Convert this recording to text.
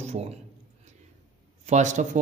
Phone. First of